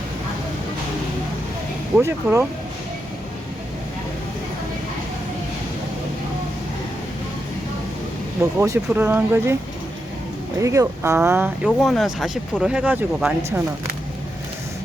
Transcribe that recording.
50%? 뭐가 50%라는 거지? 이게, 아, 요거는 40% 해가지고 11,000원.